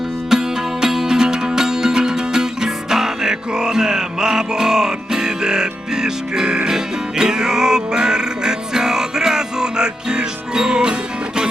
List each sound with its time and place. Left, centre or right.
0.3 s music: centre